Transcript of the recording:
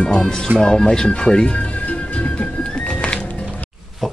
Smell, nice and pretty.